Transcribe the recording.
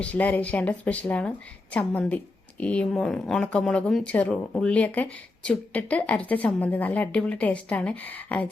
ഹരീഷേന്റെ സ്പെഷ്യലാണ് ചമ്മന്തി. ഈ ഉണക്കമുളകും ചെറു ഉള്ളിയൊക്കെ ചുട്ടിട്ട് അരച്ച ചമ്മന്തി നല്ല അടിപൊളി ടേസ്റ്റാണ്.